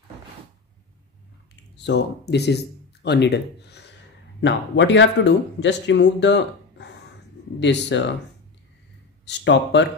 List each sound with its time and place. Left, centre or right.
1.9 s speech: left
9.2 s speech: left